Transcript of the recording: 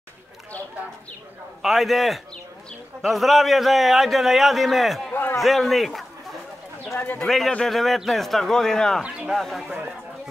Ајде, на здравје да е, ајде да јадиме зелник. 2019 година. Да, така е.